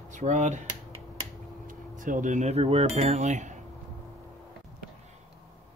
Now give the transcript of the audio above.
This rod, it's held in everywhere apparently.